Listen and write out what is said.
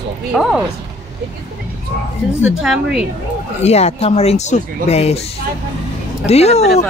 Oh, this is the tamarind. Yeah, tamarind soup base. Do you?